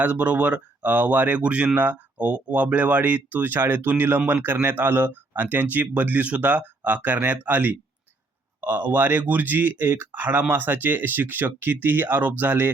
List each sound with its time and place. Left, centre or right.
0.0 s speech: centre